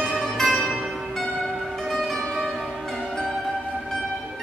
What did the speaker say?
(no speech)